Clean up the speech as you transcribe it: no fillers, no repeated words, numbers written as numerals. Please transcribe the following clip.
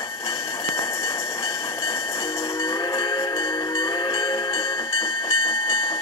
(no speech)